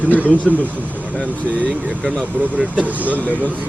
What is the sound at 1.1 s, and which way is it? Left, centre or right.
Speech, left.